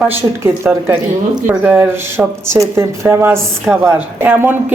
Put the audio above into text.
শুটকির তরকারি সবচেয়ে ফেমাস খাবার। এমন।